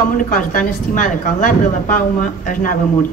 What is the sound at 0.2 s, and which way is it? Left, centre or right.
A woman's voice, left.